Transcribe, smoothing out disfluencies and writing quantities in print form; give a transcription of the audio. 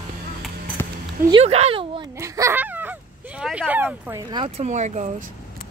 You got a one. So I got 1 point. Now Tamoor goes.